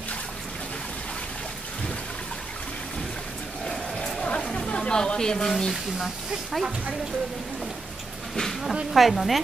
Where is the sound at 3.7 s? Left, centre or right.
Centre.